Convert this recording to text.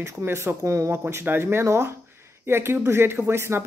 A gente começou com uma quantidade menor. E aqui do jeito que eu vou ensinar.